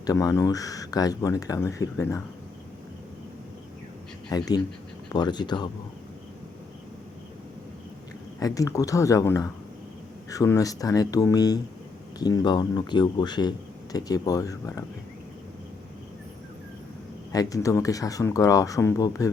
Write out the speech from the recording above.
একটা মানুষ কাশবনে গ্রামে ফিরবে না। একদিন পরাজিত হব, একদিন কোথাও যাব না। শূন্য স্থানে তুমি কিংবা অন্য কেউ বসে থেকে বয়স বাড়াবে। একদিন তোমাকে শাসন করা অসম্ভব ভেবে।